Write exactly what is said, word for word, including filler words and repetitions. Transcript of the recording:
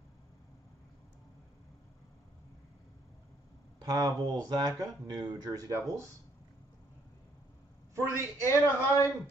Pavel Zacha, New Jersey Devils. For the Anaheim